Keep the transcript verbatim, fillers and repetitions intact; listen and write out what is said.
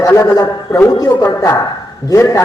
અલગ અલગ પ્રવૃત્તિઓ કરતા ગેર.